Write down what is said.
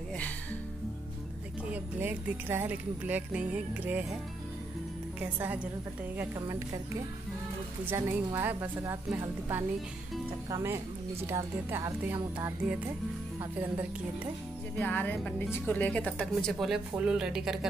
देखिए ये ब्लैक दिख रहा है लेकिन ब्लैक नहीं है, ग्रे है। तो कैसा है ज़रूर बताइएगा कमेंट करके। वो पूजा नहीं हुआ है, बस रात में हल्दी पानी चक्का में मम्मी जी डाल दिए थे, आरती हम उतार दिए थे और फिर अंदर किए थे। जब ये आ रहे हैं पंडित जी को लेके तब तक मुझे बोले फूल वूल रेडी करके।